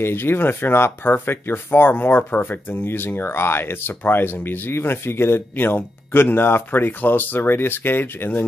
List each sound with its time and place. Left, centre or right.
0.0 s speech: left